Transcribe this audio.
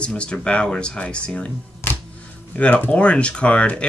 Mr. Bauer's high ceiling. We got an orange card,